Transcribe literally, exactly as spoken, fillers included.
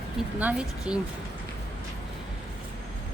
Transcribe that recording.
І навіть кінь.